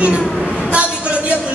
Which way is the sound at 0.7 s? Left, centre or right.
Right.